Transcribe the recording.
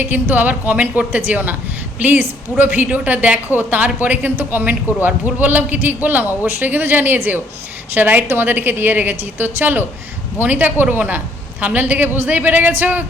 কিন্তু আবার কমেন্ট করতে যেও না, প্লিজ পুরো ভিডিওটা দেখো, তারপরে কিন্তু কমেন্ট করো। আর ভুল বললাম কি ঠিক বললাম অবশ্যই কিন্তু জানিয়ে যেও, সে রাইট তোমাদেরকে দিয়ে রেখেছি। তো চলো ভনিতা করবো না, থাম্বনেল থেকে বুঝতেই পেরে গেছো।